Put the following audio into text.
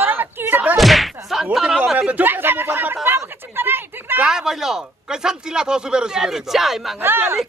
कीड़ा। संतरा मत। चुप। बाबू के चुप कराई, ठीक ना? का भइल? कैसन चिल्लात हो सुबेरे सुबेरे? डेली चाय मांगा, डेली।